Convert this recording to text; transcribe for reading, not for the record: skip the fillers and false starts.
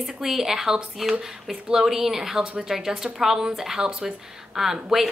Basically, it helps you with bloating, it helps with digestive problems, it helps with weight